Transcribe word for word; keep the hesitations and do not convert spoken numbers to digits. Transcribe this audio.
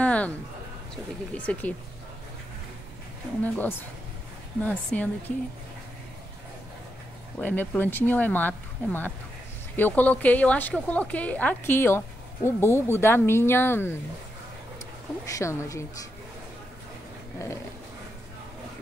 Deixa eu ver o que é isso aqui. Tem um negócio nascendo aqui. Ou é minha plantinha ou é mato? É mato. Eu coloquei, eu acho que eu coloquei aqui, ó, o bulbo da minha... Como chama, gente? É...